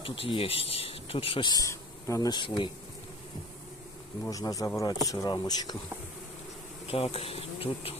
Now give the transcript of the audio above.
Тут є. Тут щось нанесли. Можна забрати цю рамочку. Так, тут.